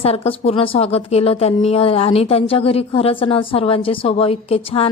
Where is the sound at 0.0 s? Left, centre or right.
Left.